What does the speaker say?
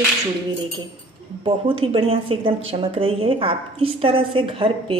चूड़ी भी देखिए बहुत ही बढ़िया से एकदम चमक रही है। आप इस तरह से घर पे।